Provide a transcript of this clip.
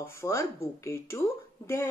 Offer bouquet to them.